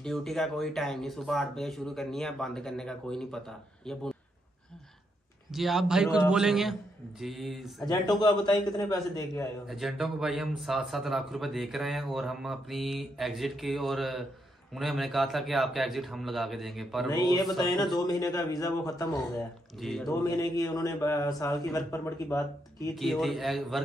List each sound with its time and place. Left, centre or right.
0.0 s a man's voice: centre
5.5 s a man's voice: centre
8.2 s a man's voice: centre
9.7 s a man's voice: centre
17.1 s a man's voice: centre
19.8 s a man's voice: centre
20.1 s a man's voice: centre
22.9 s a man's voice: centre